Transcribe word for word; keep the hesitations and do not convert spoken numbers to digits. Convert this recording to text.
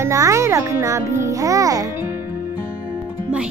बनाए रखना भी है।